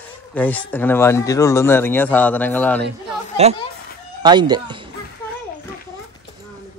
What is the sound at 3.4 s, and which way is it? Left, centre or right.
A child's voice, right.